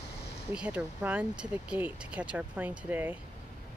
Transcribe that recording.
We had to run to the gate to catch our plane today.